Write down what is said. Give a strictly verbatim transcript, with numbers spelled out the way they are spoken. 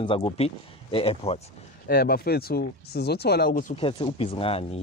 Kuphi? E-airport. Eh bafethu, sizothola ukuthi ukhethe ubhizi ngani.